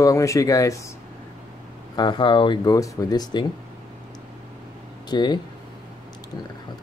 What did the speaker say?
I'm going to show you guys how it goes with this thing. Okay.